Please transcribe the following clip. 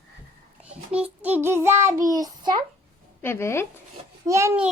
Bitti güzel büyüsün. Evet. Yem.